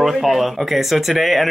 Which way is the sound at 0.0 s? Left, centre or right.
Centre.